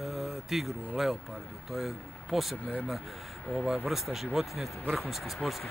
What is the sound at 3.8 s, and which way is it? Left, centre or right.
Speech, centre.